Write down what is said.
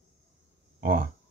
Ó.